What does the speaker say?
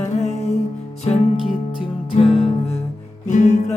ฉันคิดถึงเธอ มีใคร